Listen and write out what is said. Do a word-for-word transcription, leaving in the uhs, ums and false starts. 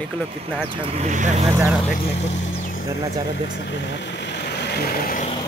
देख लो कितना अच्छा मिलता है नज़ारा देखने को। इधर नज़ारा देख सकते हैं आप।